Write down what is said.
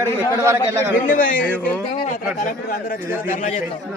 ఎక్కడి వరకు వెళ్ళగలరు? ఢిల్లీ వెళ్తాం, అక్కడ కలెక్టర్ అందరూ వచ్చి ధర్నా చేస్తాం.